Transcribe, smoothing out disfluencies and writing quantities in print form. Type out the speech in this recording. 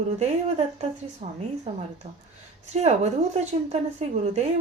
Gurudev Datta, Shri Swami Samarth. Shri Avadhoot चिंतन श्री गुरुदेव.